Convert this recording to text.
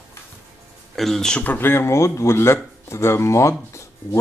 ال super player mode will let the mod.